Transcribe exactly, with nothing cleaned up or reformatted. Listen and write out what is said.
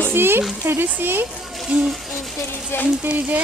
Healthy, in Intelligent. Intelligent.